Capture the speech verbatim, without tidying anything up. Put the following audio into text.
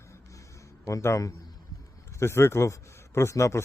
Вон там хтось виклав просто-напросто.